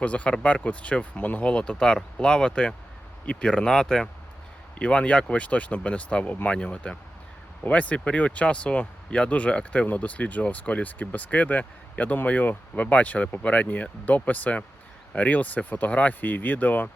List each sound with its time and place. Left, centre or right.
0.0 s speech: centre